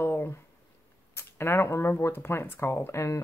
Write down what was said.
And I don't remember what the plant's called. And